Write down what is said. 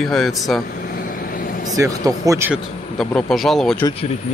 Двигается. Всех, кто хочет, добро пожаловать. Очередь.